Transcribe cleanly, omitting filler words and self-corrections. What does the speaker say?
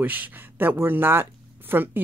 That were not from,